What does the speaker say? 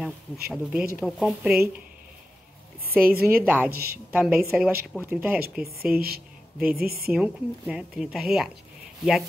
O chá do verde, então eu comprei 6 unidades. Também saiu, acho que por R$ 30, porque 6 vezes 5, né, R$ 30. E aqui